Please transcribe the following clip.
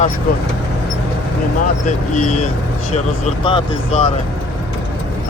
Тяжко знімати і ще розвертатись зараз.